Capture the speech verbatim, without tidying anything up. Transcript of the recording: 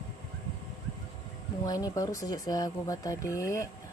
Bunga ini baru saja saya gubah tadi.